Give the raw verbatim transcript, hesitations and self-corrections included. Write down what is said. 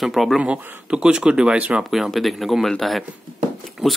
में प्रॉब्लम हो तो कुछ कुछ डिवाइस में आपको यहाँ पे देखने को मिलता है। उस।